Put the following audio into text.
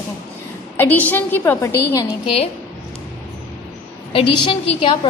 Addition की property, यानी कि एडिशन की क्या?